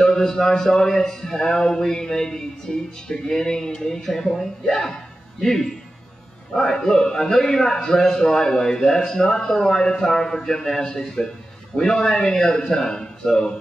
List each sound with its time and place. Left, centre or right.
0.0 s speech: centre